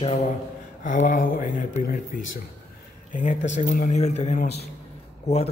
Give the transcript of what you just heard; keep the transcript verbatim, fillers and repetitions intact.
Abajo en el primer piso. En este segundo nivel tenemos cuatro.